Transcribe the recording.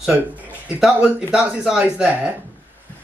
So if that's its eyes there,